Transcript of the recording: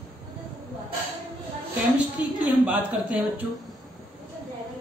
Chemistry की हम बात करते हैं बच्चों।